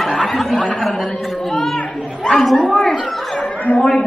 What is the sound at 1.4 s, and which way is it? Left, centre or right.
Chatter, centre.